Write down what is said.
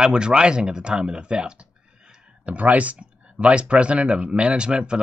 Was rising at the time of the theft. The vice president of management for the